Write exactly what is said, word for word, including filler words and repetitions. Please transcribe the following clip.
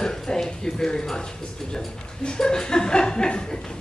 Thank you very much, Mister Jim.